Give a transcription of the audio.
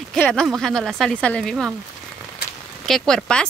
Que le andan mojando la sal y sale mi mamá. Qué cuerpazo.